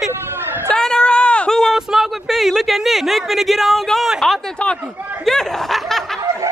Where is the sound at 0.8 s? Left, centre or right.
Centre.